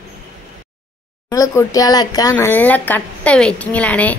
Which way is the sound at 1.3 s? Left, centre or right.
Centre.